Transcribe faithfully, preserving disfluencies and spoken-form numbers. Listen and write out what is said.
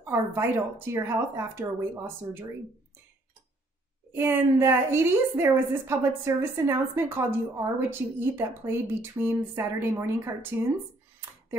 are vital to your health after a weight loss surgery. In the eighties, there was this public service announcement called You Are What You Eat that played between Saturday morning cartoons. There